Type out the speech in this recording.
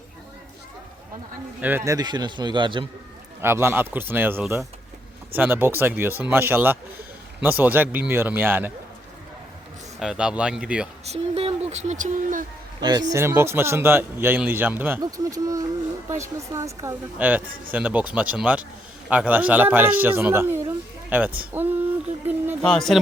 Evet, ne düşünüyorsun Uygar'cığım? Ablan at kursuna yazıldı. Sen de boksa gidiyorsun. Maşallah. Nasıl olacak bilmiyorum yani. Evet, ablan gidiyor. Şimdi benim boks maçımın da Evet, senin boks maçını da yayınlayacağım, değil mi? Boks maçımın başlamasına az kaldı. Evet, senin de boks maçın var. Arkadaşlarla O yüzden ben paylaşacağız onu da. yazılamıyorum. Evet. Onun gününe Ha, senin